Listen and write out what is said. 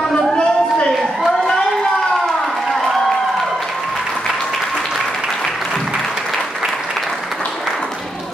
Round of applause, please, for Layla!